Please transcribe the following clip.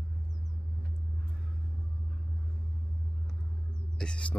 Es ist